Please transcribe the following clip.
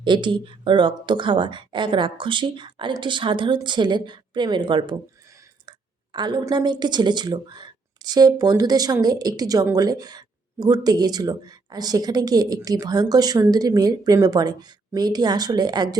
এটি রক্ত খাওয়া এক রাক্ষসী আর একটি সাধারণ ছেলের প্রেমের গল্প। আলোক নামে একটি ছেলে ছিল। সে বন্ধুদের সঙ্গে একটি জঙ্গলে ঘুরতে গিয়েছিল আর সেখানে গিয়ে একটি ভয়ঙ্কর সুন্দরী মেয়ের প্রেমে পড়ে। মেয়েটি আসলে একজন।